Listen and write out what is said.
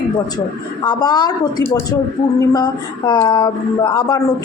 বছর আবার প্রতি বছর পূর্ণিমা আবার নতুন।